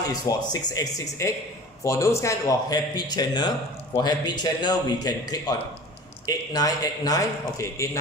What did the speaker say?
Is for 6868. For those kind of happy channel, for happy channel we can click on 8989. Okay, 89.